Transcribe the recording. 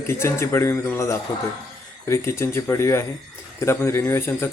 किचनची पडवी मी तुम्हाला दाखवतोय. तर ही किचनची पडवी आहे, तिला आपण रिनोव्हेशनचं.